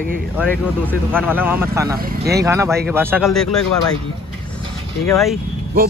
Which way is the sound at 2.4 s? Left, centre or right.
Centre.